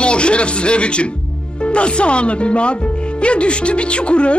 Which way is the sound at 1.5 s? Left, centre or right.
Left.